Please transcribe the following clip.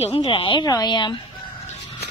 Dưỡng rễ rồi.